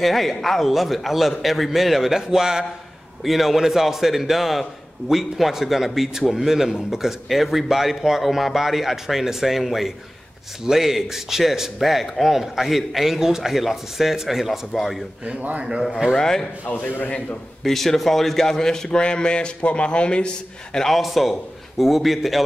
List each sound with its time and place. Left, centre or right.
0.0 s a man's voice: centre
15.2 s speech: right
16.2 s speech: centre
16.6 s a man's voice: left
17.6 s a man's voice: centre; by 20.2 s left
20.7 s a man's voice: centre